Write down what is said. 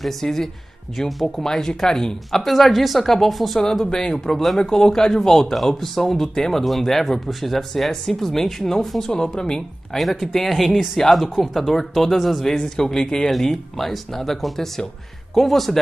Precise de um pouco mais de carinho. Apesar disso, acabou funcionando bem. O problema é colocar de volta. A opção do tema do Endeavour para o XFCE simplesmente não funcionou para mim, ainda que tenha reiniciado o computador todas as vezes que eu cliquei ali, mas nada aconteceu. Como você